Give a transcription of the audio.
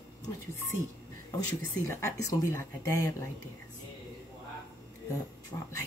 I want you to see. I wish you could see. Like, it's gonna be like a dab like this. The drop like.